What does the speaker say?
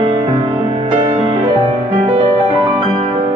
(no speech)